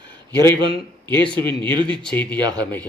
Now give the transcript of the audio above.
இறைவன் இயேசுவின் இறுதிச் செய்தியாக அமைகிறது.